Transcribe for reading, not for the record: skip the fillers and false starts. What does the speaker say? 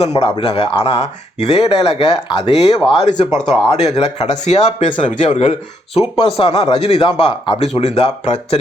படம் அப்படின்னாங்க. ஆனால் இதே டைலாக்கை அதே வாரிசு படத்தோட ஆடியன்ஸில் கடைசியாக பேசின விஜய் அவர்கள் சூப்பர் ஸ்டார்னா ரஜினி தான்பா அப்படின்னு சொல்லியிருந்தா பிரச்சனை.